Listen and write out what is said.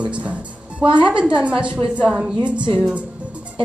Expand? Well, I haven't done much with YouTube.